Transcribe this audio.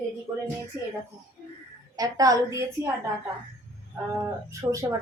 Ready করে নিয়েছি। এই দেখো, একটা আলু দিয়েছি আর ডাঁটা, সর্ষে বাটা।